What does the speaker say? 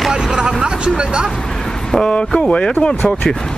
Why you got to have an attitude like that? Go away, I don't want to talk to you.